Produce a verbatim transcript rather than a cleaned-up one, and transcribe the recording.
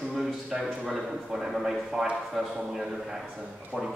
Some moves today which are relevant for an M M A fight. The first one we're going to look at is a body